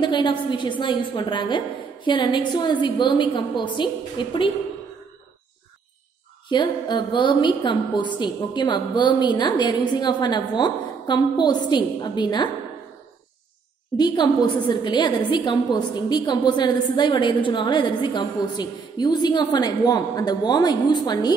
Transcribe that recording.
Kind of species தான் use பண்ணுறாங்க. Here next one is the vermi composting. எப்படி? Here vermi composting. ஓகேமா, vermina they are using of an worm, composting அப்படின்னா decomposes இருக்கு இல்லையா, that is the composting. Decompose என்னது? சிதைவடையுதுன்னு சொல்லுவாங்களே, that is the composting. Using of an worm, அந்த வார்மை use பண்ணி.